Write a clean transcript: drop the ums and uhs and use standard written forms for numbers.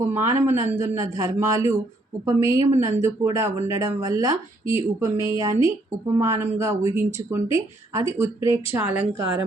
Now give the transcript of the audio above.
ఉపమానమునందున్న ధర్మాలు ఉపమేయమునందు కూడా ఉండడం వల్ల ఈ ఉపమేయాన్ని ఉపమానంగా ఊహించుకుంటే అది ఉత్ప్రేక్ష అలంకారం.